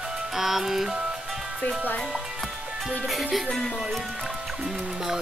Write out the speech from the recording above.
Free play. We defeated the Moab.